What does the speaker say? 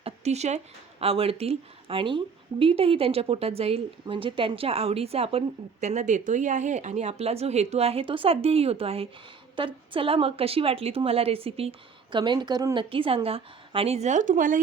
अतिशय आवडतील आणि बीटही त्यांच्या पोटात जाईल. म्हणजे त्यांच्या आवडीचं आपण त्यांना देतोही आहे आणि आपला जो हेतू आहे तो साध्यही होतो आहे. तर चला मग, कशी वाटली तुम्हाला रेसिपी कमेंट करून नक्की सांगा. आणि जर तुम्हाला